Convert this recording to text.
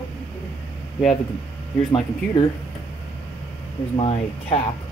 We have here's my computer. Here's my cap.